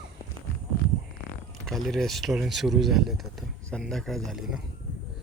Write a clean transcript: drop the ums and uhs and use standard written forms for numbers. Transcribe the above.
खाली रेस्टॉरंट सुरू झालेत आता, संध्याकाळ झाली ना.